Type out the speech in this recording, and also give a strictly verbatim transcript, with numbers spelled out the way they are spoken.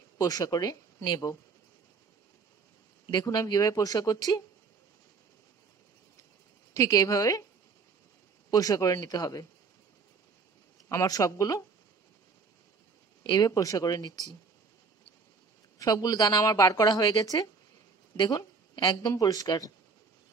পরিষ্কার করে নেব। দেখুন আমি কীভাবে পরিষ্কার করছি, ঠিক এইভাবে পরিষ্কার করে নিতে হবে। আমার সবগুলো এইভাবে পরিষ্কার করে নিচ্ছি। সবগুলো দানা আমার বার করা হয়ে গেছে, দেখুন একদম পরিষ্কার।